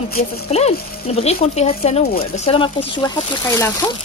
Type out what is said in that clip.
بياسات قلال نبغي يكون فيها التنوع باش الا ما لقيتيش واحد تلقاي الآخر.